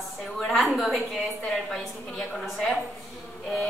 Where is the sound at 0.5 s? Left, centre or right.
Centre.